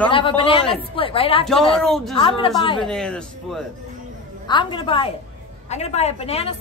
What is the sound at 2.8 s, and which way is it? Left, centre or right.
Speech, centre.